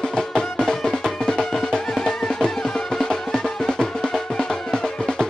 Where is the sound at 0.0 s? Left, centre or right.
Left.